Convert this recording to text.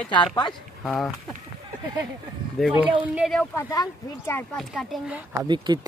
चार पाँच. हाँ, देखो. पहले उड़ने दो पतंग, फिर चार पांच काटेंगे. अभी कितने.